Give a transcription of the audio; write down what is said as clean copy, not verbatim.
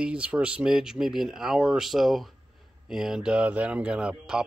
These for a smidge, maybe an hour or so, and then I'm gonna pop